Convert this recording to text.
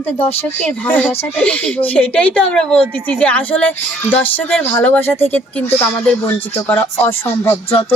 তো দর্শকের ভালোবাসা থেকে কি সেটাই তো আমরা বলতেছি যে আসলে দর্শকের ভালোবাসা থেকে কিন্তু আমাদের বঞ্চিত করা অসম্ভব। যত।